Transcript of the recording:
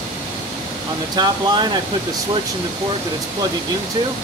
On the top line, I put the switch in the port that it's plugging into.